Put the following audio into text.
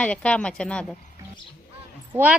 माझ्या कामाच्या नादात. वा.